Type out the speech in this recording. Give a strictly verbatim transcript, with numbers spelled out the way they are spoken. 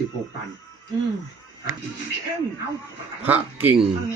สิบหกตัน อืม พระกิ่ง